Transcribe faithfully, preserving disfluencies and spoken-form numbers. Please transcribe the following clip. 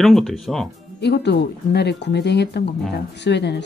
이런 것도 있어. 이것도 옛날에 구매 대행했던 겁니다. 어. 스웨덴에서.